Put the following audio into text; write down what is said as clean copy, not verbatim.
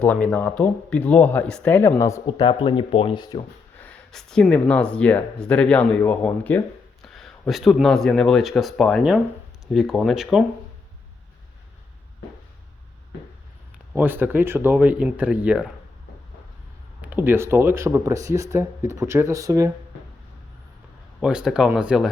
Ламінату. Підлога і стеля в нас утеплені повністю. Стіни в нас є з дерев'яної вагонки. Ось тут в нас є невеличка спальня, віконечко. Ось такий чудовий інтер'єр. Тут є столик, щоб присісти, відпочити собі. Ось така в нас є.